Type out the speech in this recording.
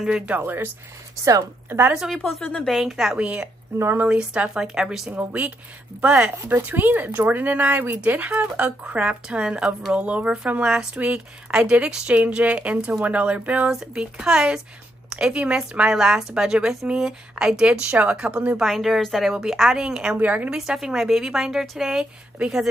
$100. So that is what we pulled from the bank that we normally stuff like every single week. But between Jordan and I, we did have a crap ton of rollover from last week. I did exchange it into $1 bills because if you missed my last budget with me, I did show a couple new binders that I will be adding, and we are going to be stuffing my baby binder today because